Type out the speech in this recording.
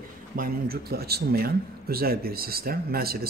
Maymuncukla açılmayan özel bir sistem. Mercedes.